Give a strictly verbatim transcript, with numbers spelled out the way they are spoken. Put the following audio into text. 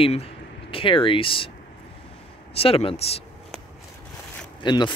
Carries sediments in the